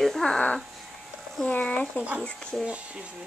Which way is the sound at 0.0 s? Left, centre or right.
Centre.